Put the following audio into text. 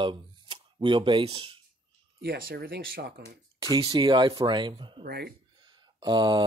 wheelbase. Yes, everything's stock on it. TCI frame. Right.